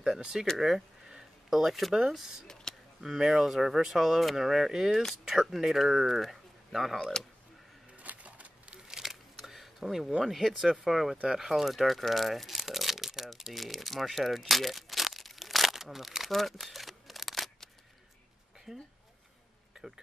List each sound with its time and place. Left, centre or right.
0.6 s speech: centre
2.4 s a sound: centre
3.0 s speech: centre
7.0 s speech: centre
8.0 s a sound: right
8.8 s a sound: centre
10.2 s speech: centre
12.1 s crumpling: centre
13.5 s speech: centre
16.3 s camera: centre
18.7 s speech: centre
19.7 s a sound: centre